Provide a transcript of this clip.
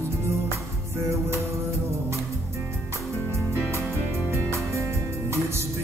No farewell at all. It's